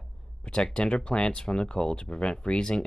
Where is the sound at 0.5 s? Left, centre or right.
Centre.